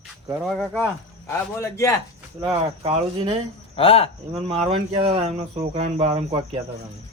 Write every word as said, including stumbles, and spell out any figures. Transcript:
કરવા કાકા. હા, બોલ અજ્યા. પેલા કાળુજી ને હા. એ મને મારવાનું કહેતા હતા, એમના છોકરાને બારમ કોક કહેતા હતા.